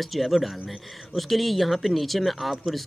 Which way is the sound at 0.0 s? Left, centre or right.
Centre.